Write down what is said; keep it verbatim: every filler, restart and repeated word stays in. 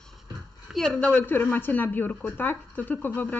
pierdoły, które macie na biurku, tak? To tylko wyobraź.